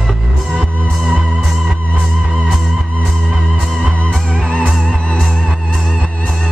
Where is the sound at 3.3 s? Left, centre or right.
Right.